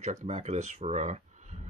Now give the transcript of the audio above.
Check the back of this for